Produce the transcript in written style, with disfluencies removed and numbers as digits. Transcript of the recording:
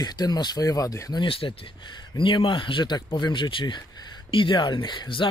Ten ma swoje wady. No niestety. Nie ma, że tak powiem, rzeczy idealnych.